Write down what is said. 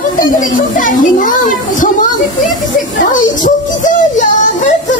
Çok erkek Tamam, tamam. Yakışıklı. Ay çok güzel ya. Her